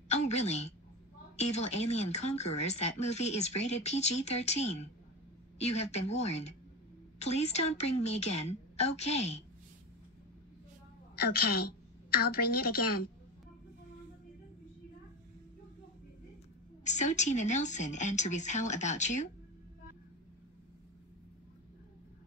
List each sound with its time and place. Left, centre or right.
0.1 s a woman's voice: left
11.1 s a woman's voice: left
16.8 s speech: left